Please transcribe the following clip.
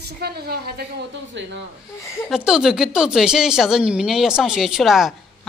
吃饭的时候还在跟我斗嘴呢。那斗嘴归斗嘴，现在想着你明天要上学去了。